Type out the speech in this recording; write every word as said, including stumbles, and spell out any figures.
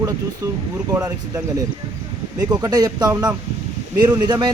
కూడా చూస్తూ ఊరుకోవడానికి సిద్ధంగా లేరు. మీకు ఒకటే చెప్తా ఉన్నాం, మీరు నిజమైన.